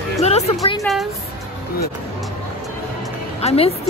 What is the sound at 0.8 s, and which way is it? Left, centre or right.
Speech, centre.